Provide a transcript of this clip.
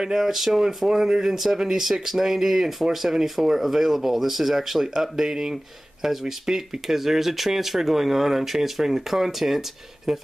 Right now it's showing 476.90 and 474 available. This is actually updating as we speak because there is a transfer going on. I'm transferring the content, and if